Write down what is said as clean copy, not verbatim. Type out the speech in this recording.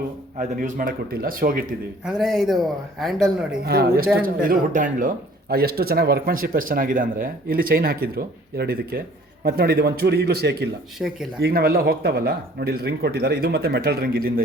ಅದನ್ನು ಯೂಸ್ ಮಾಡಕ್ಕೆ ಕೊಟ್ಟಿಲ್ಲ, ಶೋಗಿಟ್ಟಿದ್ದೀವಿ. ಅಂದರೆ ಇದು ಹ್ಯಾಂಡಲ್ ನೋಡಿ. ಇದು ವುಡ್. ಇದು ವುಡ್ ಹ್ಯಾಂಡ್ಲು. ಎಷ್ಟು ಚೆನ್ನಾಗಿ ವರ್ಕ್ಮನ್ಶಿಪ್ ಎಷ್ಟು ಚೆನ್ನಾಗಿದೆ ಅಂದರೆ, ಇಲ್ಲಿ ಚೈನ್ ಹಾಕಿದ್ರು ಎರಡು ಇದಕ್ಕೆ. ಮತ್ತೆ ನೋಡಿ, ಇದು ಒಂಚೂರು ಈಗಲೂ ಶೇಕ್ ಇಲ್ಲ. ಶೇಕ್ ಇಲ್ಲ. ಈಗ ನಾವೆಲ್ಲ ಹೋಗ್ತಾವಲ್ಲ, ನೋಡಿ, ಇಲ್ಲಿ ರಿಂಗ್ ಕೊಟ್ಟಿದ್ದಾರೆ. ಇದು ಮತ್ತೆ ಮೆಟಲ್ ರಿಂಗ್ ಇಲ್ಲಿಂದ.